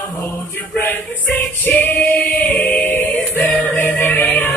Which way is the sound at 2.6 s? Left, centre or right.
Left.